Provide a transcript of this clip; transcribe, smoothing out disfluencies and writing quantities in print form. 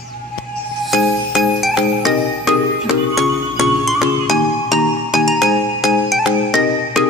(no speech)